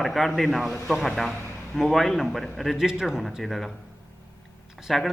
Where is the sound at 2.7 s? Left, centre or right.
Centre.